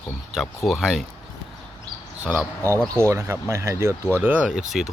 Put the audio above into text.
ผมจับคู่ให้ สำหรับอวัดโพนะครับ ไม่ให้เยอะตัวเด้อ FC ทุก